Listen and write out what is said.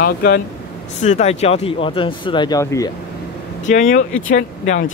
然后跟世代交替，哇，真是世代交替耶！TNU 1000、2000。